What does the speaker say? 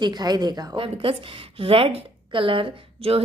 दिखाई देगा, because red colour जो।